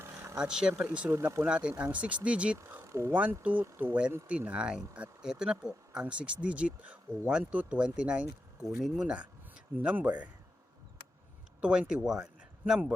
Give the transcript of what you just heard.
At syempre isunod na po natin ang 6-digit 1 to 29. At ito na po ang 6-digit 1 to 29. Kunin mo na. Number 21, number